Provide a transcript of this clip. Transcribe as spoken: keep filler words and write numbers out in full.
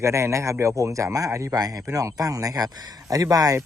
ก็ได้นะครับ เดี๋ยวผมจะมาอธิบายให้พี่น้องฟังนะครับ อธิบาย